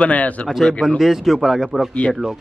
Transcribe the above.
बनाया सर। अच्छा, ये बंदेज के ऊपर आ गया पूरा कैटलॉग।